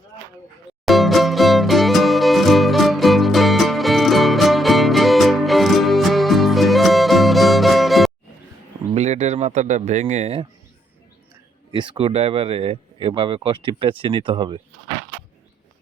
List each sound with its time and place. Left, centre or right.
0.9 s music: centre
9.0 s speech: right
11.7 s speech: centre